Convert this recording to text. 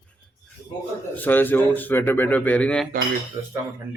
સરસ એવું sweater better પહેરીને, કારણ કે રસ્તામાં ઠંડી.